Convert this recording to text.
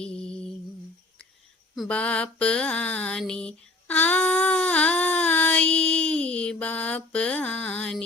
बाप आणि आई, बाप आणि.